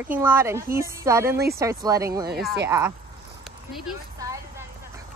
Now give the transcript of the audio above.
Parking lot and he suddenly starts letting loose. Yeah. Maybe.